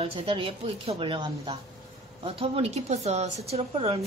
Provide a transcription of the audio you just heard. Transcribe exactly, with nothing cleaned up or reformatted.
제대로 예쁘게 키워보려고 합니다. 어, 토분이 깊어서 스티로폴을.